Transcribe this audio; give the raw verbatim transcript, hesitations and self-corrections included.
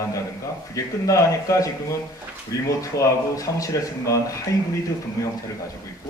한다든가, 그게 끝나니까 지금은 리모트하고 사무실에서 근무하는 하이브리드 근무 형태를 가지고 있고.